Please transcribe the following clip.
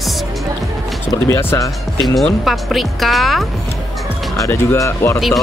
Seperti biasa, timun, paprika, ada juga wortel.